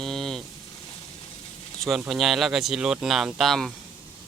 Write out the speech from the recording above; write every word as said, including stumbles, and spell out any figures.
นี่ ส่วนพ่อใหญ่แล้วก็สิรดน้ำตาม